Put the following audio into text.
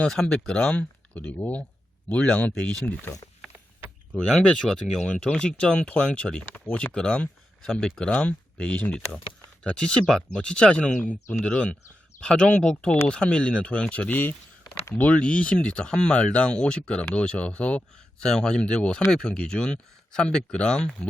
300g, 그리고 물량은 120리터. 그리고 양배추 같은 경우는 정식전 토양 처리 50g, 300g, 120리터. 자, 지치밭, 뭐 지치하시는 분들은 파종 복토 3일 이내 토양 처리, 물 20리터 한 말당 50g 넣으셔서 사용하시면 되고, 300평 기준 300g,